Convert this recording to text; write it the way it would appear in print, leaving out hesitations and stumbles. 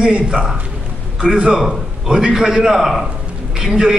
있다. 그래서 어디까지나 김정일.